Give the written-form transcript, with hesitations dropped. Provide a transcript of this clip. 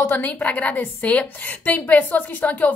Nem para agradecer. Tem pessoas que estão aqui